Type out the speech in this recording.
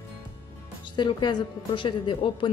Și se lucrează cu croșete de 8 până